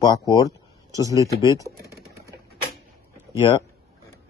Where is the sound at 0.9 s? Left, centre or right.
Centre.